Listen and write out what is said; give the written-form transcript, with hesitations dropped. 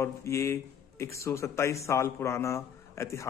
और ये 127 साल पुराना ऐतिहासिक।